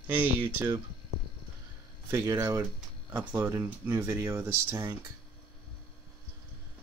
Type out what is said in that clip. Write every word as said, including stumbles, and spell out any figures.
Hey YouTube. Figured I would upload a new video of this tank.